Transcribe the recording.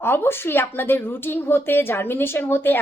অবশ্যই আপনাদের রুটিং হতে, জার্মিনেশন হতে।